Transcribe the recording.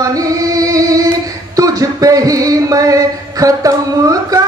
तुझ पे ही मैं खत्म।